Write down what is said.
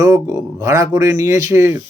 লোক ভাড়া করে নিয়ে এসে।